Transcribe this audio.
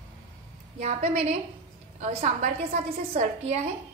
यहाँ पे मैंने सांभर के साथ इसे सर्व किया है।